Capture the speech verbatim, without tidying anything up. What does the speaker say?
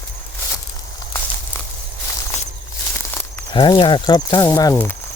หายากครับทางบ้าน